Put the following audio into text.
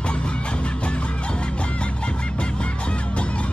(no speech)